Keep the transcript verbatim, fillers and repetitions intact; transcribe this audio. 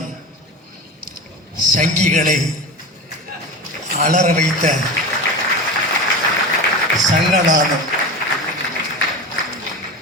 சங்கிகளை அலற வைத்த சங்கநாதம்.